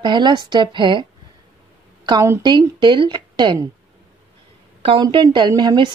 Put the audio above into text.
पहला स्टेप है counting till 10। Count and 10 में हमें